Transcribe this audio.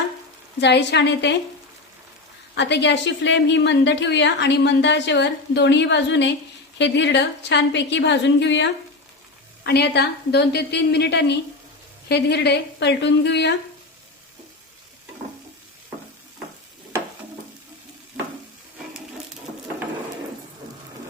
जाळी छान येते. आता गॅसची फ्लेम ही मंद ठेवूया आणि मंद आचेवर दोन्ही बाजूने हे धिरडं छानपैकी भाजून घेऊया. आणि आता 2 ते 3 मिनिटांनी हे धिरडे पलटून घेऊया.